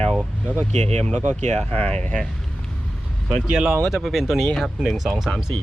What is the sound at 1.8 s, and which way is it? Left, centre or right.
Speech, left.